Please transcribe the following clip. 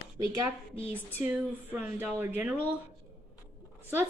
We got these two from Dollar General. So let's